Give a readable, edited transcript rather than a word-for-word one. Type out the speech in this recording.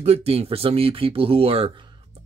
Good thing for some of you people who are